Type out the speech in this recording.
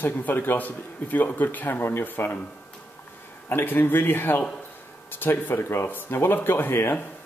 Taking photographs if you've got a good camera on your phone, and it can really help to take photographs. Now what I've got here